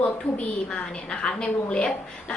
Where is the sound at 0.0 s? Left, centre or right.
Left.